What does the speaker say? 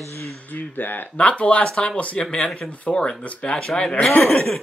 You do that. Not the last time we'll see a mannequin Thor in this batch either. No.